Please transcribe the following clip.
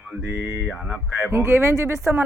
బాగుంది, ఆనపకాయ. ఇంకేమేం చూపిస్తాం?